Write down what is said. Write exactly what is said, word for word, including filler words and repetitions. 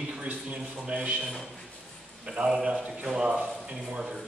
Decrease the inflammation, but not enough to kill off any more of your